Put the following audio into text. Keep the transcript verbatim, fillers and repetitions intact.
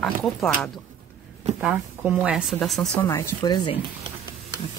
acoplado, tá? Como essa da Samsonite, por exemplo.